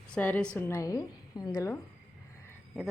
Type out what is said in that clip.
శారీస్ ఉన్నాయి ఇందులో. ఇది.